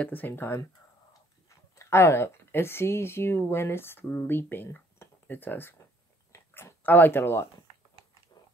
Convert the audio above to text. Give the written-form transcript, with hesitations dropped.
At the same time. I don't know. It sees you when it's sleeping, it says. I like that a lot.